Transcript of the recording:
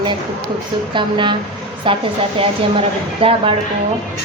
ખૂબ ખૂબ શુભકામના. સાથે સાથે આજે અમારા બધા બાળકો.